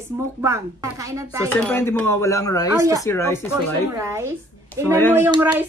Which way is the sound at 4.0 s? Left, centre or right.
Centre.